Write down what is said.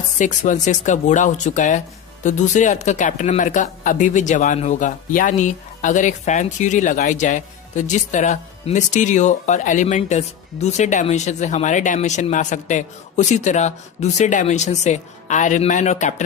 616 का बूढ़ा हो चुका है तो दूसरे अर्थ का कैप्टन अमेरिका अभी भी जवान होगा। यानी अगर एक फैन थ्योरी लगाई जाए तो जिस तरह मिस्टीरियो और एलिमेंटल्स दूसरे डायमेंशन से हमारे डायमेंशन में आ सकते हैं, उसी तरह दूसरे डायमेंशन से आयरन मैन और कैप्टन।